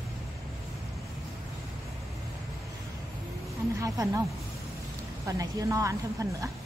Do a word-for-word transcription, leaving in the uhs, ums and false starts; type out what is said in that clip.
Ăn được hai phần không? Phần này chưa no, ăn thêm phần nữa.